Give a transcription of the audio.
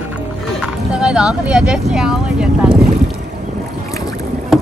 ហ្នឹងហើយដល់គ្នាចេះចោលហើយយ៉ាងទៅ។